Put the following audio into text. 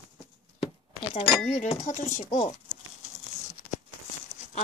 일단 우유를 터주시고.